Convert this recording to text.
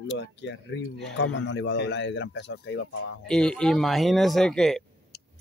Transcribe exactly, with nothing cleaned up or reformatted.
Aquí arriba. ¿Cómo no le iba a doblar el gran peso que iba para abajo? Y imagínense que.